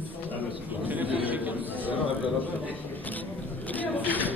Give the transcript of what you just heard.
Seninle beraber.